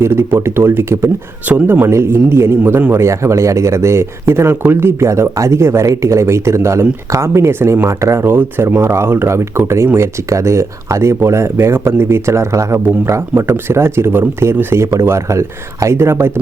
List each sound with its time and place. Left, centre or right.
0.0 s speech: right
1.5 s speech: centre
1.9 s speech: right